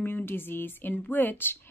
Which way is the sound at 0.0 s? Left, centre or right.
Left.